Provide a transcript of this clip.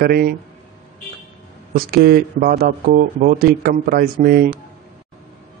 करें। उसके बाद आपको बहुत ही कम प्राइस में।